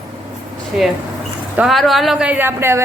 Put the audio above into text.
છે. તો સારું, હાલો ગાઈઝ, આપણે હવે.